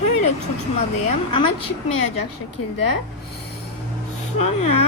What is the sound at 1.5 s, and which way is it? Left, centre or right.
Speech, left.